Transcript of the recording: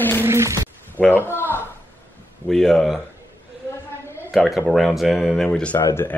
Well, we got a couple rounds in, and then we decided to